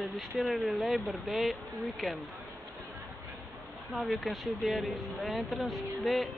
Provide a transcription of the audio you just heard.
The distillery Labor Day weekend. Now you can see there is the entrance. They